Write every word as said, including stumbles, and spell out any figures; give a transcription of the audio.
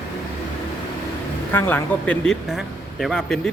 ข้างหลังก็เป็นดิสนะฮะแต่ว่าเป็นดิส